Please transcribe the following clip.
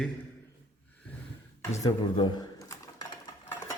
Bizdə burada.